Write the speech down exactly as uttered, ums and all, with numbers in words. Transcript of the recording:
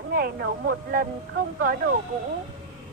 Ngày nấu một lần, không có đồ cũ.